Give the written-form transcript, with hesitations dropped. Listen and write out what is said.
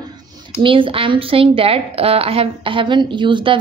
Means I'm saying that I haven't used the